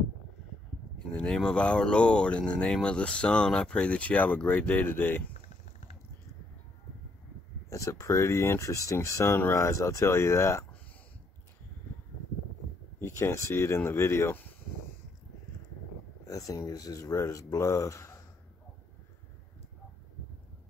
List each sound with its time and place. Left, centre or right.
1.1 s speech: centre; by 5.3 s left
7.7 s speech: left
13.0 s speech: left
16.3 s speech: left